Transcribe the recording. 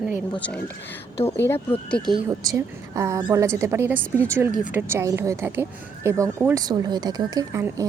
Rainbow child. তো এরা প্রত্যেকেই হচ্ছে বলা যেতে পারে এরা spiritual gifted child হয়ে থাকে এবং ওল্ড সোল হয়ে থাকে, ওকে। অ্যান্ড